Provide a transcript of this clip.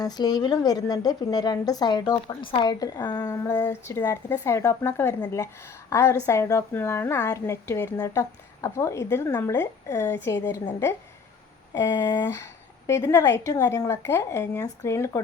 സ്ലീവിലും വരുന്നുണ്ട്. പിന്നെ രണ്ട് side open, side നമ്മൾ ചുരിദാരത്തിന്റെ സൈഡ് ഓപ്പണൊക്കെ വരുന്നില്ലേ, ആ ഒരു സൈഡ് ഓപ്പണിലാണ് ആ ഒരു നെറ്റ് വരുന്നത് കേട്ടോ. അപ്പോൾ ഇതിൽ നമ്മൾ ചെയ്തു തരുന്നുണ്ട്. അപ്പോൾ ഇതിന്റെ റേറ്റും കാര്യങ്ങളൊക്കെ ഞാൻ സ്ക്രീനിൽ.